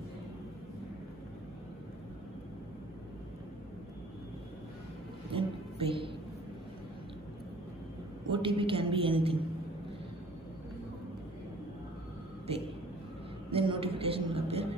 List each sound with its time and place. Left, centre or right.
5.3 s a woman's voice: centre
8.3 s a woman's voice: centre
13.5 s a sound: centre